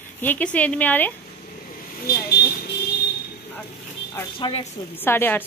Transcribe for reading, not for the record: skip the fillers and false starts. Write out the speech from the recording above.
ये किस रेंज में आ रहे हैं? ये आएगा 850। 850।